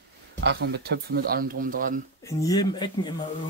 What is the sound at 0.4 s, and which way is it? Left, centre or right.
Speech, right.